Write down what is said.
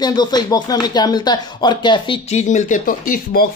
हैं दोस्तों इस बॉक्स में हमें क्या मिलता है और कैसी चीज मिलती है। तो इस बॉक्स